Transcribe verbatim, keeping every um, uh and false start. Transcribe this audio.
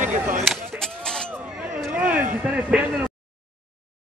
Están esperando.